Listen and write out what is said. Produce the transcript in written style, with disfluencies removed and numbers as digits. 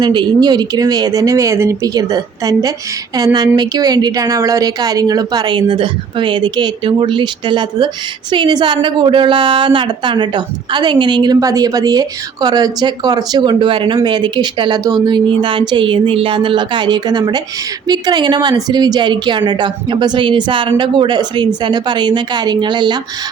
ഇനി ഒരിക്കലും വേദന വേദനിപ്പിക്കരുത്, തന്റെ നന്മയ്ക്ക് വേണ്ടിയിട്ടാണ് അവൾ ഓരോ കാര്യങ്ങൾ പറയുന്നത്. അപ്പോൾ വേദയ്ക്ക് ഏറ്റവും കൂടുതൽ ഇഷ്ടമില്ലാത്തത് ശ്രീനി സാറിന്റെ കൂടെയുള്ള നടത്താണ് കേട്ടോ. അതെങ്ങനെയെങ്കിലും പതിയെ പതിയെ കുറച്ച് കുറച്ച് കൊണ്ടുവരണം. വേദയ്ക്ക് ഇഷ്ടമല്ലാത്തൊന്നും ഇനി താൻ ചെയ്യുന്നില്ല എന്നുള്ള കാര്യമൊക്കെ നമ്മുടെ വിക്രം ഇങ്ങനെ മനസ്സിൽ വിചാരിക്കുകയാണ് കേട്ടോ. അപ്പോൾ ശ്രീനി സാറിന്റെ കൂടെ ശ്രീനി സാറിന് പറയുന്ന കാര്യങ്ങളെല്ലാം